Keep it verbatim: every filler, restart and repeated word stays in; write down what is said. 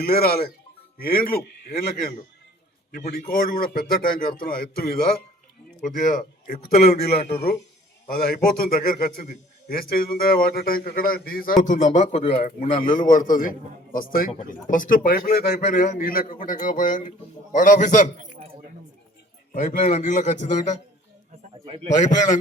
నీళ్ళే రాలే ఏండ్లు ఏండ్లకేండ్లు. ఇప్పుడు ఇంకొకటి కూడా పెద్ద ట్యాంక్ కడుతున్నాం ఎత్తు మీద, కొద్దిగా ఎక్కుతలేవు నీళ్ళు అంటారు. అది అయిపోతుంది, దగ్గరికి వచ్చింది. ఏ స్టేజ్ ఉందా వాటర్ ట్యాంక్ అక్కడ? డీసీ అవుతుందమ్మా, కొద్దిగా మూడు నాలుగు నెలలు పడుతుంది, వస్తాయి. First pipe line అయిపోయినాయా? నీళ్ళు ఎక్కకుండా ఎక్కకపోయా? Ward officer, pipe line నీళ్ళకి వచ్చిందంట, పైప్ లైన్.